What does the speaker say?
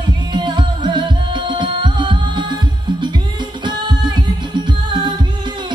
أهلا بك. النبي.